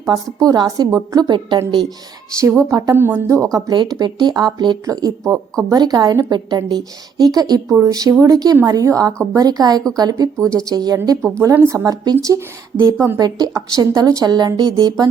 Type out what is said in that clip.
పసుపు రాసి బొట్లు పెట్టండి. శివ పటం ముందు ఒక ప్లేట్ పెట్టి ఆ ప్లేట్లో ఈ కొబ్బరికాయను పెట్టండి. ఇక ఇప్పుడు శివుడికి మరియు ఆ కొబ్బరికాయకు కలిపి పూజ చెయ్యండి. పువ్వులను సమర్పించి దీపం పెట్టి అక్షింతలు చల్లండి. దీపం.